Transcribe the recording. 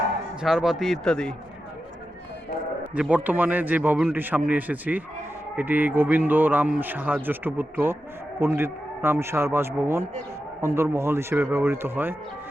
ঝাড়বাতি ইত্যাদি। যে বর্তমানে যে ভবনটির সামনে এসেছি, এটি গোবিন্দ রাম সাহা জ্যেষ্ঠ পুত্র পণ্ডিত রাম সাহার বাসভবন, অন্দরমহল হিসেবে ব্যবহৃত হয়।